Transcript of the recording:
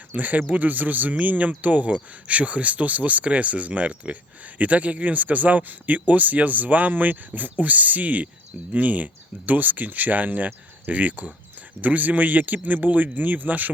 Нехай будуть з розумінням того, що Христос воскрес із мертвих. І так як Він сказав, і ось я з вами в усі дні до скінчання віку. Друзі мої, які б не були дні в нашому